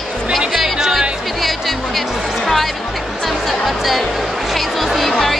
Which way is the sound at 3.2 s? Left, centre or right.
Centre.